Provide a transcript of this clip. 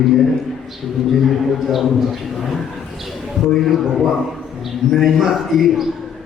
နဲ့ဒီလိုချင်းဟောကြားဖို့ဖြစ်ပါတယ်။ဘုန်းကြီးတို့ဘဝနိုင်မအေး။